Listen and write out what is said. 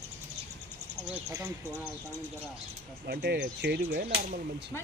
అంటే చేదుగా నార్మల్ మంచి.